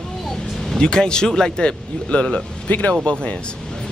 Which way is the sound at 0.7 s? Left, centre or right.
Left.